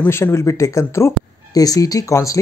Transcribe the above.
Admission will be taken through KCET counselling.